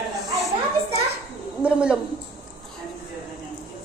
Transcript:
Dah habis dah. Belum, belum.